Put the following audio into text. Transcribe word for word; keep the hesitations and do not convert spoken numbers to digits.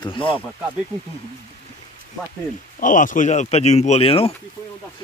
Nova, acabei com tudo. Batendo. Olha lá as coisas, pé de imbu ali, não? Aqui foi onde.